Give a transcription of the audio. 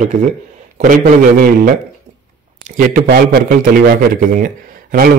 இருக்குது. குறைப்பழுது எதுவும் இல்லை. 8 பால் பற்கள் தெளிவாக இருக்குதுங்க. அதனால்.